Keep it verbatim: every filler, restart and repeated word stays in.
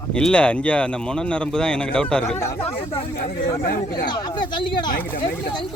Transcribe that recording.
இல்லை, இங்கே அந்த முன நரம்பு தான் எனக்கு டவுட்டாக இருக்குது.